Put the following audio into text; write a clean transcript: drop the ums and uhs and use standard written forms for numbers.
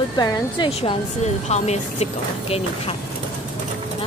我本人最喜欢吃的泡面是这个，给你看。然